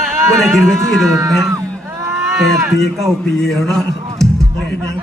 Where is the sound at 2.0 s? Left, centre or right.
Right.